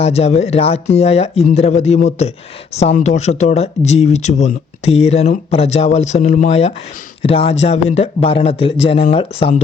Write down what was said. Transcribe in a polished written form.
രാജാവ് രാജ്ഞിയായ ഇന്ദ്രവതിയുമൊത്ത് സന്തോഷത്തോടെ ജീവിച്ചു പോന്നു. ധീരനും പ്രജാവത്സലനുമായ രാജാവിന്റെ ഭരണത്തിൽ ജനങ്ങൾ